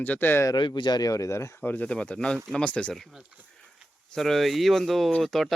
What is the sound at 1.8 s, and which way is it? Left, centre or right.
Speech, left.